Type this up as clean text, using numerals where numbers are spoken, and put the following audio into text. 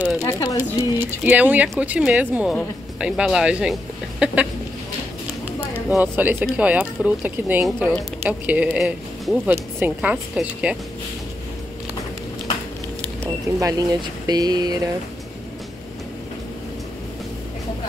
É aquelas de tipo. E é um Yakult mesmo, ó. A embalagem. Nossa, olha isso aqui, ó. É a fruta aqui dentro. É o quê? É uva sem casca, acho que é. Ó, tem balinha de pera.